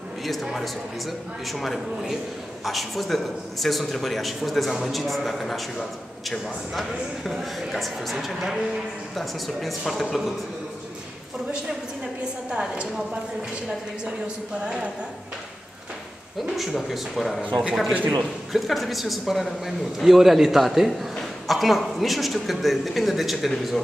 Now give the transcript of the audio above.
Este o mare surpriză, e și o mare bucurie. Aș fi fost, sensul întrebării, aș fi fost dezamăgit dacă n-aș fi luat ceva, dar, ca să fiu sincer, dar da, sunt surprins foarte plăcut. Vorbește-ne puțin de piesa ta, de ce m-au parte și la televizor, e o supărare a ta? Nu știu dacă e o supărare a mea. Cred că ar trebui să fie o supărare mai multă. E o realitate? Acum, nici nu știu cât de... Depinde de ce televizor.